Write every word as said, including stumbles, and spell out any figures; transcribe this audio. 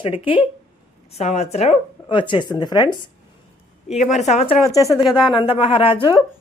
కృష్ణుడికి సంవత్సరం వచ్చేసింది ఫ్రెండ్స్. ఇక మరి సంవత్సరం వచ్చేసింది కదా, నందమహారాజు.